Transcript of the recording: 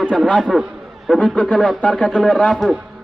রাফু, অভিজ্ঞ খেলোয়াড়, তারকা খেলোয়াড় রাফু।